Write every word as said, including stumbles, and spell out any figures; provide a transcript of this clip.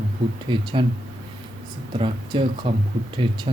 Computation Structure Computation.